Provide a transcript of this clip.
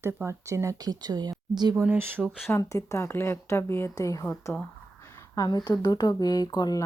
পারছি না কিছুই। জীবনের সুখ শান্তি থাকলে একটা বিয়েতেই হতো, আমি তো দুটো বিয়েই করলাম।